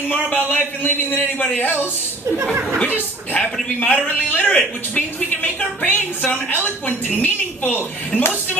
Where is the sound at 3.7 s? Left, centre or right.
Left.